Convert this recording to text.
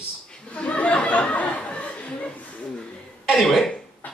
Anyway.